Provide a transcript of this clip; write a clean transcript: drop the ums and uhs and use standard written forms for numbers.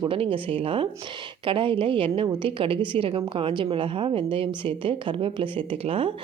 கூட நீங்கள் செய்யலாம். கடாயில் எண்ணெய் ஊற்றி கடுகு, சீரகம், காஞ்ச மிளகாய், வெந்தயம் சேர்த்து கருவேப்பிலை சேர்த்துக்கலாம்.